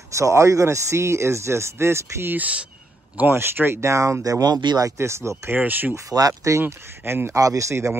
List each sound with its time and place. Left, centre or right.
0.1 s speech: right
2.3 s speech: right
3.2 s speech: right
3.8 s speech: right
4.8 s speech: right
5.5 s speech: right
6.0 s speech: right
6.6 s speech: right
7.2 s speech: right